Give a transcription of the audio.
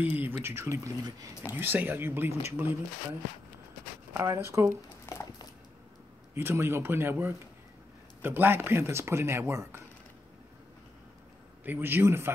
Believe what you truly believe in. And you say you believe what you believe in, right? All right, that's cool. You talking about you gonna put in that work? The Black Panthers put in that work. They was unified.